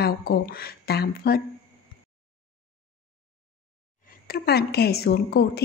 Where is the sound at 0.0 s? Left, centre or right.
Left.